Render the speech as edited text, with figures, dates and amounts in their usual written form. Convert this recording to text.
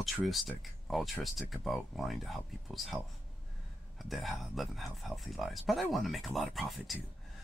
Altruistic about wanting to help people's health, they live in healthy lives. But I want to make a lot of profit too.